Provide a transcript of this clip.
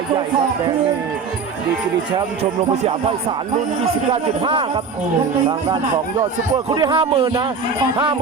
ใหญ่ครับแดงนี่ดีกรีแชมป์ชมรมสยามไพศาลรุ่น 29.5 ครับ ทางด้านของยอดซุปเปอร์คู่ที่ 50,000 นะ